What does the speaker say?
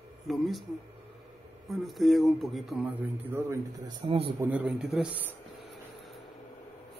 Lo mismo. Bueno, este llega un poquito más, 22, 23. Vamos a suponer 23.